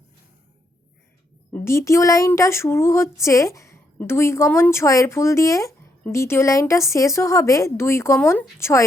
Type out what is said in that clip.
দ্বিতীয় লাইনটা শুরু হচ্ছে 2 কমন 6-এর ফুল দিয়ে, দ্বিতীয় লাইনটা শেষও হবে 2 কমন 6।